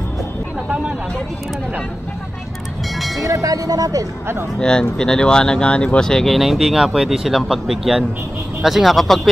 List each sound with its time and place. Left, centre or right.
3.2 s speech: right
4.6 s speech: centre